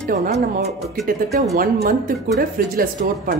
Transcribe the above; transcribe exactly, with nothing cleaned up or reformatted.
நம்ம கிட்டத்தட்ட one month கூட ஃப்ரிட்ஜில் ஸ்டோர் பண்ண.